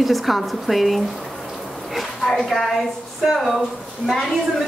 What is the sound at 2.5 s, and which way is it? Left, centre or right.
A woman's voice, centre.